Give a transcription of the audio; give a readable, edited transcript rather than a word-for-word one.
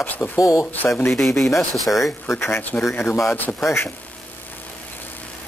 The full 70 dB necessary for transmitter intermod suppression.